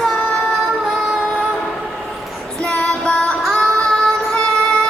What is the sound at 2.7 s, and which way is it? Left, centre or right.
Female singing, centre.